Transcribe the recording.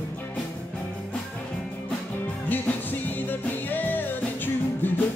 You could see that Pierre did truly love.